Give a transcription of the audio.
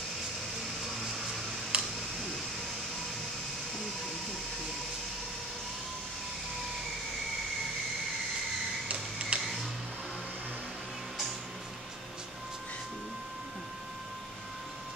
这样，光头就可以了。12。